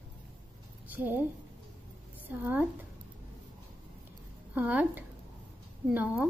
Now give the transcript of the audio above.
6 7 8 9।